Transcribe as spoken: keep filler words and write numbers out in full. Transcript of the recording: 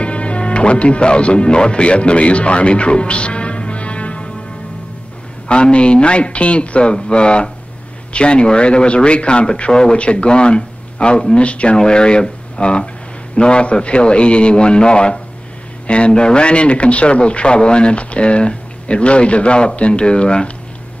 twenty thousand North Vietnamese Army troops. On the nineteenth of uh, January, there was a recon patrol which had gone out in this general area uh, north of Hill eight eighty-one North and uh, ran into considerable trouble, and it, uh, it really developed into uh,